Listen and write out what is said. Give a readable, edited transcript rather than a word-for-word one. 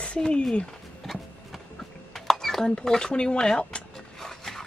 See. Go ahead and pull 21 out.